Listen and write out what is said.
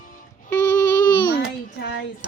ไม่ใช่